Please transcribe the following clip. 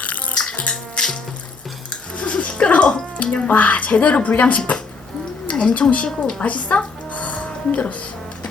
시끄러워. 와, 제대로 불량식품. 엄청 시고 맛있어? 힘들었어.